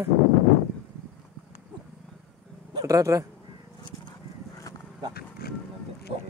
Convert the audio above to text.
అట్రా అట్రా.